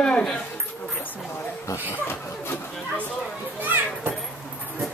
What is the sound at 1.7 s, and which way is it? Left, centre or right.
Speech, left.